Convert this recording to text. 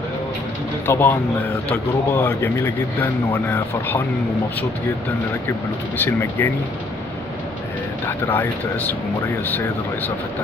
طبعا تجربة جميلة جدا، وأنا فرحان ومبسوط جدا لراكب الأتوبيس المجاني تحت رعاية رئاسة الجمهورية السيد الرئيس عبد الفتاح.